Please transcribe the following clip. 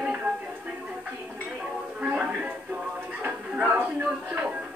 Watching those jokes.